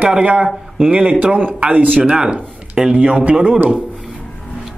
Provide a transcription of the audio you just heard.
Carga, un electrón adicional, el ion cloruro.